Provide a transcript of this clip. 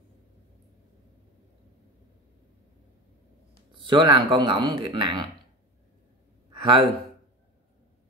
Số lần con ngỗng nặng hơn.